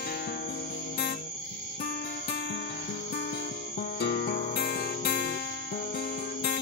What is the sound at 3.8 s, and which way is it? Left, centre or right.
Music, left.